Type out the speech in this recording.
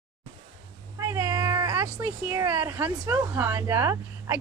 Hi there, Ashley here at Huntsville Honda. I